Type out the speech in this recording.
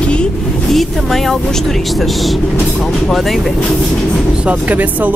Aqui e também alguns turistas, como podem ver. Pessoal de cabeça.